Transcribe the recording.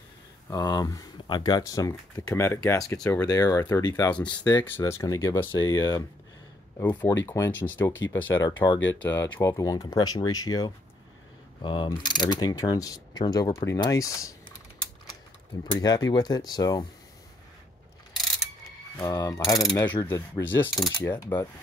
I've got the Cometic gaskets over there are 30 thousandths thick, so that's going to give us a 040 quench and still keep us at our target 12 to 1 compression ratio. Everything turns over pretty nice. Been pretty happy with it. So I haven't measured the resistance yet, but